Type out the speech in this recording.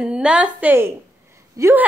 Nothing. You